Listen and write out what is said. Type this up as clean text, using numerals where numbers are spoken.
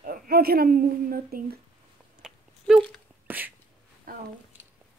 I cannot move nothing. Nope. Oh.